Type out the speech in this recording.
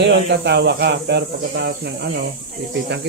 Ngayon, tatawa ka, pero pagkatapos ng ano, ipitan.